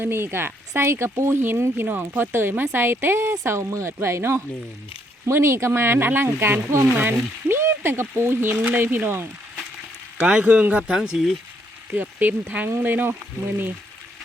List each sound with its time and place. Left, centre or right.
0.0 s speech: right
7.0 s speech: right
10.2 s speech: centre
11.9 s speech: right